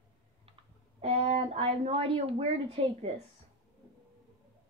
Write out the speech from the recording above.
And I have no idea where to take this.